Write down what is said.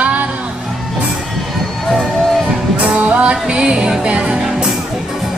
Brought me back.